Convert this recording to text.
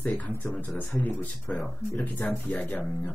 강점을 제가 살리고 싶어요. 이렇게 저한테 이야기하면요.